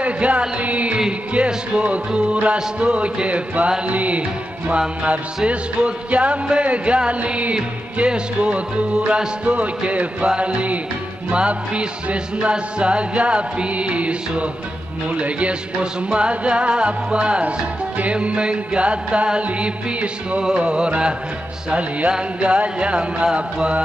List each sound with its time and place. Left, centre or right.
0.0 s music: right